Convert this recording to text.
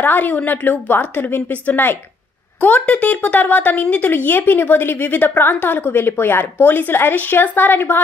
పరారీ ఉన్నట్లు వార్తలు వినిపిస్తున్నాయి. కోర్టు తీర్పు తర్వాత నిందితులు ఏపీని వదిలి వివిధ ప్రాంతాలకు వెళ్లిపోయారు. పోలీసులు అరెస్ట్ చేస్తారని.